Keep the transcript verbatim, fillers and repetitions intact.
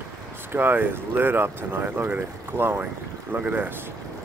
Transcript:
Sky is lit up tonight. Look at it, glowing. Look at this.